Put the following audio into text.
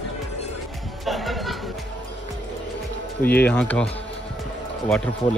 तो ये यहाँ का वाटरफॉल।